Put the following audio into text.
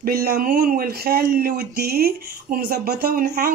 بالليمون والخل والدقيق ومظبطاه ونقعاه.